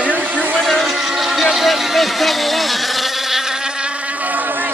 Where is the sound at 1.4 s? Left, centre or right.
Centre.